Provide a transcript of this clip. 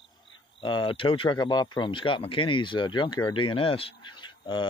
Tow truck I bought from Scott McKinney's junkyard DNS.